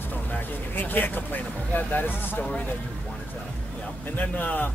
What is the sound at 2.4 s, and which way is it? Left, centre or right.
Speech, left.